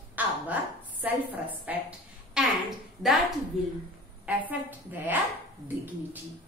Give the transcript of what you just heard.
Our self-respect, and that will affect their dignity.